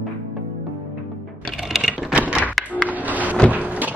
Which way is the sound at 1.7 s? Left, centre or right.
Centre.